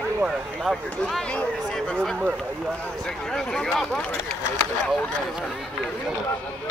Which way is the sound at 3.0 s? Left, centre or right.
Centre.